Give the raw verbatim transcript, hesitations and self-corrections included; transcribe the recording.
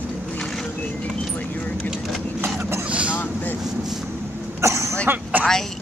Related to what you were gonna teach or not, but like I.